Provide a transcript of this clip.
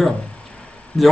The